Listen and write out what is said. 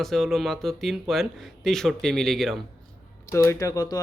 আছে হলো মাত্র 3.63 মিলিগ্রাম। তো এটা কত?